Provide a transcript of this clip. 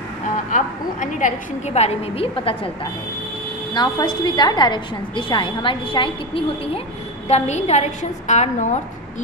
आपको अन्य डायरेक्शन के बारे में भी पता चलता है। Now first with the directions, दिशाएं। हमारी दिशाएं कितनी होती हैं? The main directions are north,